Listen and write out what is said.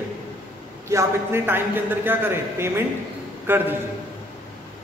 कि आप इतने टाइम के अंदर क्या करें, पेमेंट कर दीजिए।